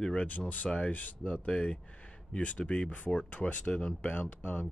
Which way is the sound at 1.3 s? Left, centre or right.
Centre.